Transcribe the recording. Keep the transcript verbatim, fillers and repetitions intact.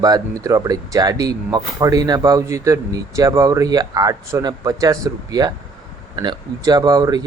બાદ મિત્રો, આપણે જાડી મગફળીના ભાવ જોઈએ તો નીચા ભાવ રહ્યા આઠસો ને પચાસ રૂપિયા અને ઊંચા ભાવ રહ્યા.